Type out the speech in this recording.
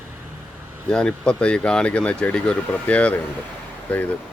ഞാനിപ്പോഴത്തെ ഈ കാണിക്കുന്ന ചെടിക്ക് ഒരു പ്രത്യേകതയുണ്ട്. ഇത്.